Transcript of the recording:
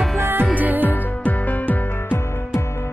Landed.